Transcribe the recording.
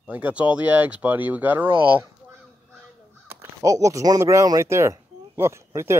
I think that's all the eggs, buddy. We got her all. Oh, look, there's one on the ground right there. Look, right there.